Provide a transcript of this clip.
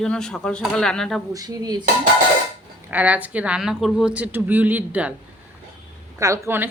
জন্য সকাল সকাল রান্নাটা বসিয়ে দিয়েছি। আর আজকে রান্না করব হচ্ছে একটু বিউলির ডাল। কালকে অনেক।